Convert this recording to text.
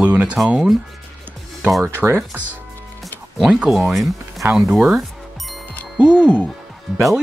Lunatone, Dartrix, Oinkologne, Houndour, ooh, Belly.